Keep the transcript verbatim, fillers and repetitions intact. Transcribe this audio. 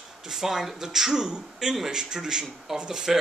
to find the true English tradition of the fair.